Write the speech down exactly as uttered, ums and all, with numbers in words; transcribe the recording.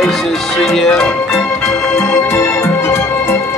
Studio.